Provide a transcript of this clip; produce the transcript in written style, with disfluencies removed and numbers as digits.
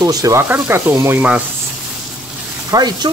通してわかるかと思います。はい、ちょ